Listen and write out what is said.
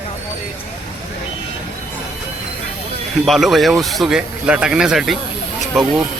बालू भैया उत्सुक आहे लटकण्यासाठी, बघू.